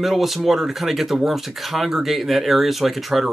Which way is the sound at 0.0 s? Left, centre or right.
Centre.